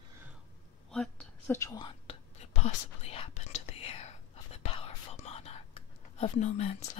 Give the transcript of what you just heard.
What such want could possibly happen to the heir of the powerful monarch of No Man's Land?